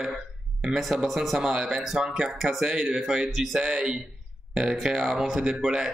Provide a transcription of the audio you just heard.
è messa abbastanza male. Penso anche H6, deve fare G6, crea molte debolezze.